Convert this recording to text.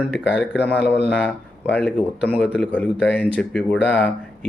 కార్యక్రమాల వలన వాళ్ళకి ఉత్తమ గతులు కలుగుతాయని చెప్పి కూడా.